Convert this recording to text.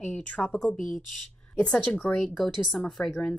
A tropical beach. It's such a great go-to summer fragrance.